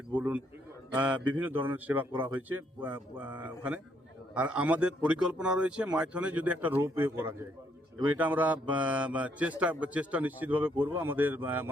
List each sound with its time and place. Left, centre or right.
0.2 s speech: centre